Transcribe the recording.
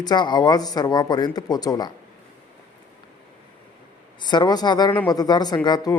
आवाज सर्वांपर्यंत पोचवला. सर्वसाधारण मतदारसंघातून.